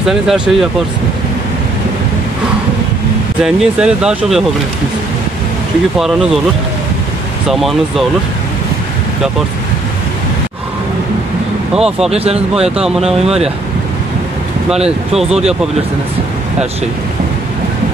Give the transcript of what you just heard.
Her şeyi yaparsınız. Zenginseniz daha çok yapabilirsiniz. Çünkü paranız olur, zamanınız da olur. Yaparsınız. Ama fakirseniz bu hayatta amına koyayım var ya. Yani çok zor yapabilirsiniz her şeyi.